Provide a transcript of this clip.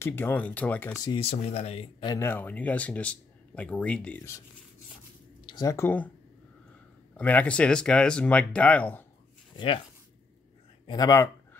Keep going until like I see somebody that I know, and you guys can just like read these. Is that cool? I mean, I can say this guy, this is Mike Dial. Yeah. And how about